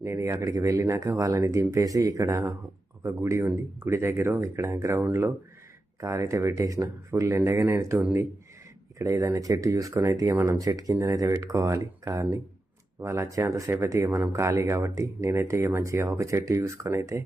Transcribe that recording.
నేను ఇక అక్కడికి వెళ్ళినాక వాళ్ళని దింపేసి ఇక్కడ ఒక గుడి ఉంది, గుడి దగ్గర ఇక్కడ గ్రౌండ్లో కార్ అయితే పెట్టేసిన. ఫుల్ ఎండగానే అయితే ఉంది. ఇక్కడ ఏదైనా చెట్టు చూసుకొని అయితే ఇక మనం చెట్టు కిందనైతే పెట్టుకోవాలి కార్ని. వాళ్ళు వచ్చేంతసేపు అయితే ఇక మనం ఖాళీ కాబట్టి నేనైతే ఇక మంచిగా ఒక చెట్టు చూసుకొని అయితే.